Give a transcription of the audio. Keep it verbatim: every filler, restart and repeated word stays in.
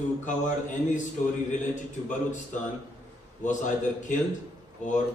To cover any story related to Balochistan was either killed or.